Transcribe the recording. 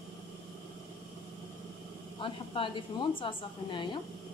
غنحط هذه في المنتصف هنايا.